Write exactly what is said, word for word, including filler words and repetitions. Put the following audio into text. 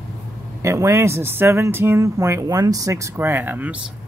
It weighs seventeen point one six grams.